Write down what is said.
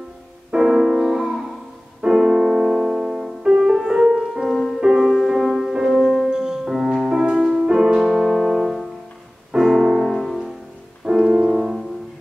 (no speech)